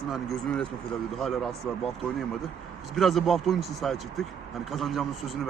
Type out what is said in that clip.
Hani gözünü resmen feda ediyordu. Hala rahatsız var. Bu hafta oynayamadı. Biz biraz da bu hafta onun için sahaya çıktık. Hani kazanacağımız sözünü